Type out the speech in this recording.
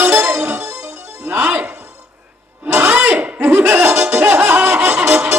ನಾಯಿ ನಾಯಿ.